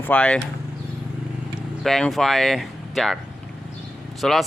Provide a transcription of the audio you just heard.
ไฟ แปลงไฟ จาก โซลาร์